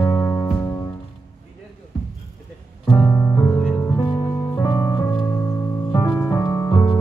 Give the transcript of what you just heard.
(no speech)